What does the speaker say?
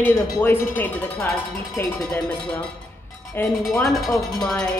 The boys who played with the cars, we played with them as well. And one of my